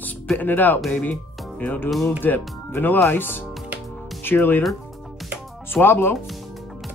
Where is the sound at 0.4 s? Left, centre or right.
Left.